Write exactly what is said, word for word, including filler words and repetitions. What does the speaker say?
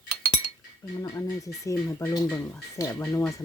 เบิ่งมันน้องอันนี้สิซีมให้ปลาลุงเบิ่งว่าแซ่บว่านัว.